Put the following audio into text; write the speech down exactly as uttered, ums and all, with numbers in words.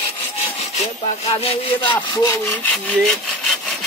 Kowe pakane iki rabuk kuwi duit.